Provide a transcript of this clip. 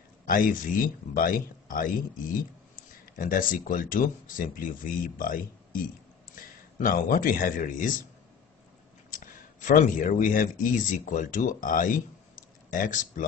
IV by IE, and that's equal to simply V by E. Now what we have here is, from here we have E is equal to I x plus.